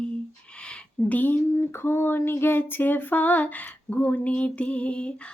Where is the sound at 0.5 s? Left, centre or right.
Centre.